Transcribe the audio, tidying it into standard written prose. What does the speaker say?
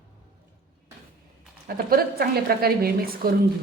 आता परत चांगल्या प्रकारे भेळ मिक्स करून घेऊ.